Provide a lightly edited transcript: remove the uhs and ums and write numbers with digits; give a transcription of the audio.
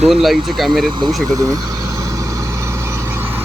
दोन लाईव्हचे कॅमेरे आहेत, बघू शकता तुम्ही.